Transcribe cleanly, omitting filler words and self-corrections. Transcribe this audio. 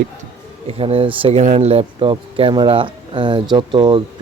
এখানে second hand laptop, camera, যত।